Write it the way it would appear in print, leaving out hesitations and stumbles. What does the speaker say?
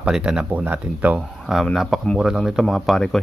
Palitan na po natin to. Napakamura lang nito mga pare ko.